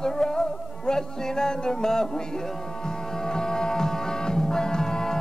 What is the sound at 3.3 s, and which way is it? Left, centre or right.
Music, left.